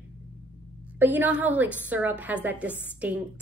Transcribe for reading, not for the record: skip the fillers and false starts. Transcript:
But you know how like syrup has that distinct